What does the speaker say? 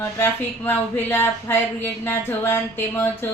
ટ્રાફિકમાં ઊભેલા ફાયર બ્રિગેડના જવાન તેમજ.